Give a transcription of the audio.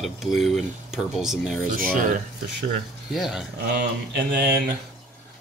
Of blue and purples in there as well. For sure. Yeah. And then.